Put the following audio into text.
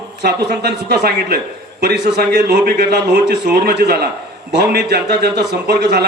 साधू संतांनी सुद्धा सांगितलंय, परिस संगे लोह बिघडला, लोहची सुवर्णाची झाला. भावनी ज्यांचा ज्यांचा संपर्क झाला.